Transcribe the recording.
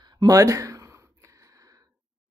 Mud.